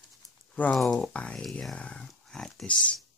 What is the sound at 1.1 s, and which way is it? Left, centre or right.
Speech, centre.